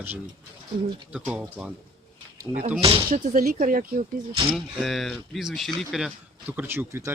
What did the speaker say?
Такого плану. І тому Що це за лікар, як його прізвище? Прізвище лікаря Токарчук Віталій.